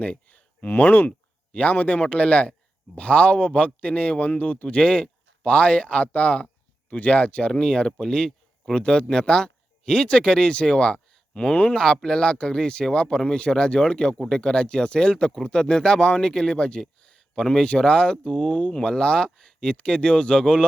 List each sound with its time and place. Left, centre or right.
0.0 s a sound: left
0.8 s speech: left
1.5 s a man's voice: left
11.7 s a man's voice: centre